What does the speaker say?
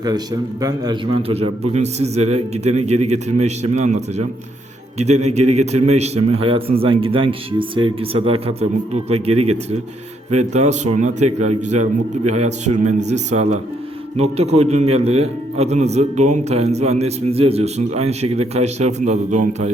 Kardeşlerim, ben Ercüment Hoca. Bugün sizlere gideni geri getirme işlemini anlatacağım. Gideni geri getirme işlemi hayatınızdan giden kişiyi sevgi, sadakat ve mutlulukla geri getirir ve daha sonra tekrar güzel, mutlu bir hayat sürmenizi sağlar. Nokta koyduğum yerlere adınızı, doğum tarihinizi ve anne isminizi yazıyorsunuz. Aynı şekilde karşı tarafın da adı, doğum tarihi.